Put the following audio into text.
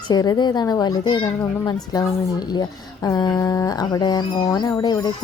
ചെറുതേതാണ് വലുതേതാണെന്നൊന്നും മനസ്സിലാവുന്നില്ല. അവിടെ മോൻ അവിടെ എവിടെ.